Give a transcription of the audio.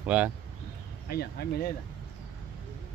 Vâng. Anh à, 20 lên à?